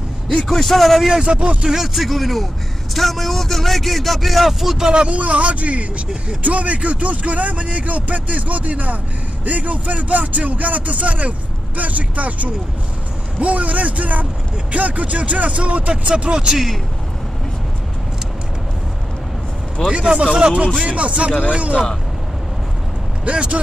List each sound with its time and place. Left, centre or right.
0.4 s speech: centre
1.0 s a man's voice: centre
1.8 s speech: centre
5.1 s a man's voice: right
19.9 s a man's voice: right
23.2 s a man's voice: right